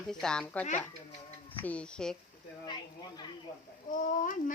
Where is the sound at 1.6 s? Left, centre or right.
Centre.